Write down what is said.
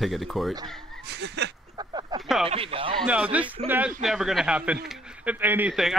Take it to court. No, Maybe now, no, that's never going to happen. If anything,